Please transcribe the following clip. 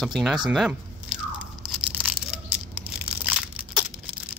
Something nice in them.